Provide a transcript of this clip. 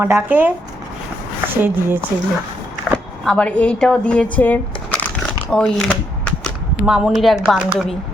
ডাকে, সে দিয়েছে। আবার এইটাও দিয়েছে ওই মামনির এক বান্ধবী।